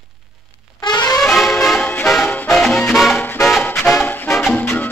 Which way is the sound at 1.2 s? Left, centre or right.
Centre.